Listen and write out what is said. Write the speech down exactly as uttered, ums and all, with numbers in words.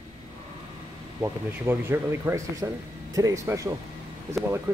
Welcome to Sheboygan Chevrolet Chrysler Center. Today's special is a well-equipped